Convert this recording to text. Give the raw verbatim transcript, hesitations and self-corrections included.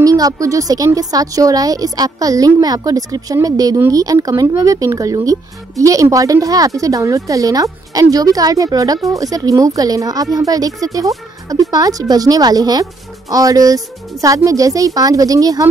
आपको जो सेकंड के साथ शो हो रहा है, इस ऐप का लिंक मैं आपको डिस्क्रिप्शन में दे दूंगी एंड कमेंट में भी पिन कर लूँगी। ये इंपॉर्टेंट है, आप इसे डाउनलोड कर लेना एंड जो भी कार्ट में प्रोडक्ट हो उसे रिमूव कर लेना। आप यहाँ पर देख सकते हो अभी पाँच बजने वाले हैं और साथ में जैसे ही पाँच बजेंगे हम।